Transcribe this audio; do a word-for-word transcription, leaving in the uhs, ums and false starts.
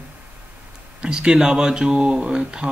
इसके अलावा जो था।